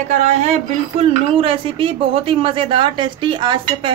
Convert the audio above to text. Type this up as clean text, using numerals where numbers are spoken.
लेकर आए हैं बिल्कुल न्यू रेसिपी, बहुत ही मज़ेदार टेस्टी। आज से पहले।